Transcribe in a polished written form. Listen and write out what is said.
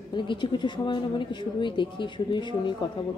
মানে কিছু কিছু সময় না মনে কি শুধুই দেখি, শুধুই শুনি, কথা বলতে।